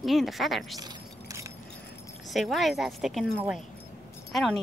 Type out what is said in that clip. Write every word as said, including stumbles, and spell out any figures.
Getting the feathers. See, why is that sticking them away? I don't need.